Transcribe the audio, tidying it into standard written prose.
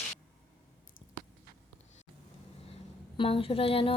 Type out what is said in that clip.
মাংসটা যেন।